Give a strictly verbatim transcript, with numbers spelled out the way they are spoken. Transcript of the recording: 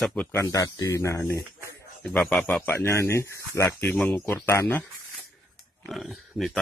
Sebutkan tadi. Nah, ini bapak-bapaknya ini lagi mengukur tanah. Nah, ini.